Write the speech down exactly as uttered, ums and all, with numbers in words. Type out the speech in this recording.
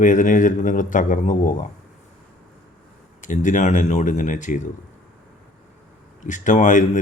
വേദനയിൽ ചിലപ്പോൾ നിങ്ങൾ തകർന്നു പോകാം. എന്തിനാണ് എന്നോടിങ്ങനെ ചെയ്തത്? ഇഷ്ടമായിരുന്നില്ല.